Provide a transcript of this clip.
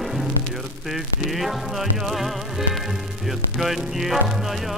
Сердце вечная, бесконечная.